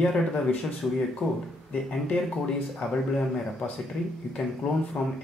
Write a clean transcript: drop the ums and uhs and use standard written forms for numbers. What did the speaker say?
Here at the Visual Studio Code, the entire code is available on my repository. You can clone from